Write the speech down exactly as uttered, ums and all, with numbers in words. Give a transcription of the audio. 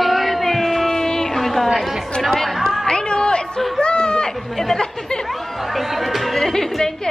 Morning. Oh my god. I know, it's so bright. Thank you. Thank you.